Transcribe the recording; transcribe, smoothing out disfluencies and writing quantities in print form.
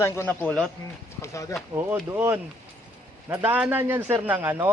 Saan ko napulot? Sa kalsada. Oo, doon. Nadaanan yan, sir, ng ano.